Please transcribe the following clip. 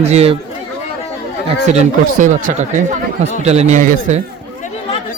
যে অ্যাক্সিডেন্ট করছে, বাচ্চাটাকে হসপিটালে নিয়ে গেছে।